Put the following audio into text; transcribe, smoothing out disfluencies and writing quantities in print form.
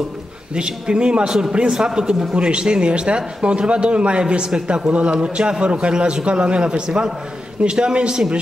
Deci pe mine m-a surprins faptul că bucureștenii ăștia m-au întrebat: domnule, mai aveți spectacolul ăla Luceafărul care l-a jucat la noi la festival? Niște oameni simpli.